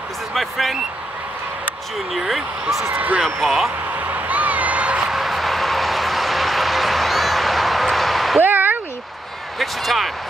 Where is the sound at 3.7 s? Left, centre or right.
Right.